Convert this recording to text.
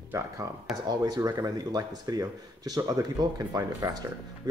.com. As always, we recommend that you like this video just so other people can find it faster. We